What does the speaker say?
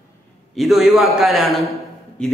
ഇതൊഴിവാക്കാനാണ്.